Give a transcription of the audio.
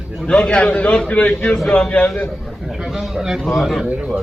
4 kilo, 4 kilo 200 gram geldi.